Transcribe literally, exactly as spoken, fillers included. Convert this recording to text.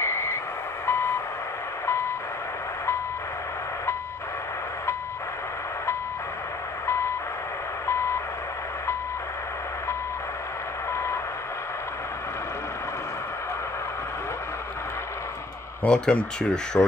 Welcome to the short.